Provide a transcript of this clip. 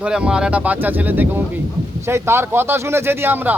ধরে মার, একটা বাচ্চা ছেলে দেখে হুমকি, সেই তার কথা শুনে যদি আমরা।